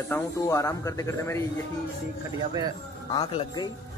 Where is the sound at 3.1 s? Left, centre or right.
Centre.